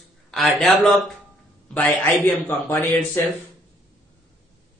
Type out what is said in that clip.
are developed by IBM company itself.